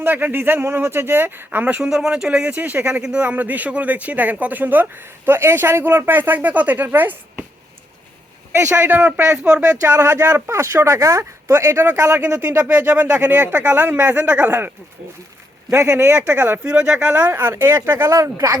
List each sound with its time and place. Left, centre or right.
0.0 s speech: right
3.0 s speech: centre
3.2 s speech: right
8.5 s speech: right
10.9 s speech: right
12.2 s speech: centre
15.7 s speech: right
16.1 s speech: right
16.6 s speech: centre
18.1 s speech: right